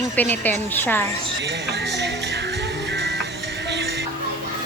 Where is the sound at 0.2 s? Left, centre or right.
Centre.